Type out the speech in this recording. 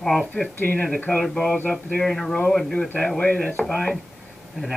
All 15 of the colored balls up there in a row and do it that way, that's fine. And